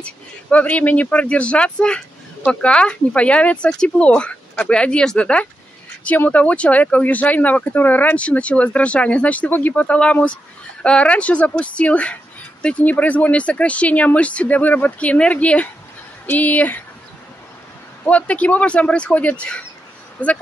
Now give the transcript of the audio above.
Во времени продержаться, пока не появится тепло, как бы одежда, да, чем у того человека, у южанина, который раньше началось дрожание. Значит, его гипоталамус раньше запустил вот эти непроизвольные сокращения мышц для выработки энергии. И вот таким образом происходит.